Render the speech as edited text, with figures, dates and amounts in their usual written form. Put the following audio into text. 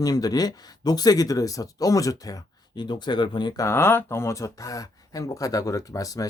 손님들이 녹색이 들어있어서 너무 좋대요. 이 녹색을 보니까 너무 좋다, 행복하다고 그렇게 말씀해.